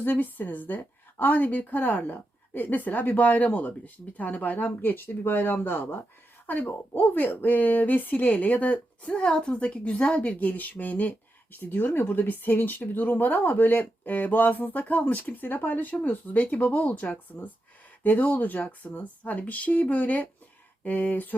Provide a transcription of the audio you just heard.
Özlemişsiniz de ani bir kararla, mesela bir bayram olabilir. Şimdi bir tane bayram geçti, bir bayram daha var. Hani o vesileyle ya da sizin hayatınızdaki güzel bir gelişmeni, işte diyorum ya, burada bir sevinçli bir durum var ama böyle boğazınızda kalmış, kimseyle paylaşamıyorsunuz. Belki baba olacaksınız, dede olacaksınız. Hani bir şeyi böyle